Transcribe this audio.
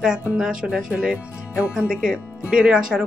তো এখন আসলে আসলে ওখান থেকে বেরিয়ে আসারও।